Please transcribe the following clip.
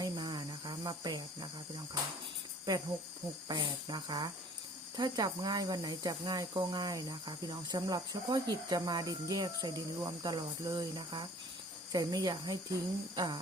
ไม่มานะคะ มา8นะคะพี่น้องคะ8668นะคะ ถ้าจับง่ายวันไหนจับง่ายก็ง่ายนะคะ พี่น้องสำหรับเฉพาะกิจจะมาเด่นแยกใส่เด่นรวมตลอดเลยนะคะ แต่ไม่อยากให้ทิ้ง